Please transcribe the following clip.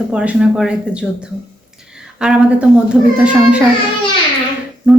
পড়াশোনা করা একটা যুদ্ধ। আর আমাদের তো মধ্যবিত্ত সংসার।